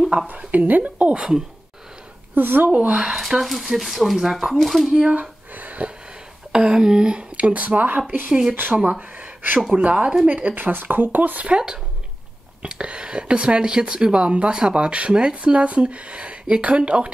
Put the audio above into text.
Ab in den Ofen. So, das ist jetzt unser Kuchen hier. Und zwar habe ich hier jetzt schon mal Schokolade mit etwas Kokosfett. Das werde ich jetzt über dem Wasserbad schmelzen lassen. Ihr könnt auch